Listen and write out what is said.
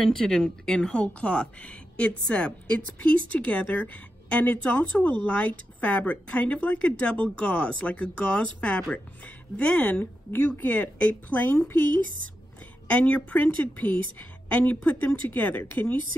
Printed in whole cloth. It's pieced together, and it's also a light fabric, kind of like a double gauze, like a gauze fabric. Then you get a plain piece and your printed piece, and you put them together. Can you see?